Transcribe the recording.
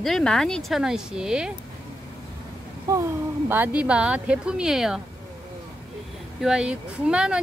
늘 12,000원씩. 마디바 대품이에요. 이 아이 9만원.